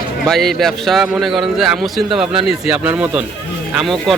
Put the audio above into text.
ভাই এই ব্যবসা মনে করেন যে আমিও চিন্তা ভাবনা নিচ্ছি আপনার মতন, আমিও।